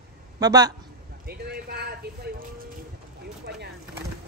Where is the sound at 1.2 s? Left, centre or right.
Right.